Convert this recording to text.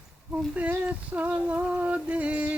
Без солоди.